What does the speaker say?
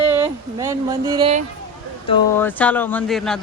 Main મંદિરે. તો ચાલો મંદિરના.